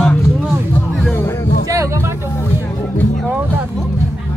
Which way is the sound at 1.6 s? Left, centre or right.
Right.